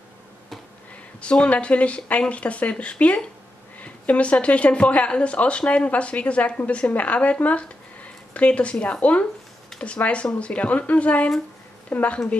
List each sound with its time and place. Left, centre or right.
1.2 s speech: centre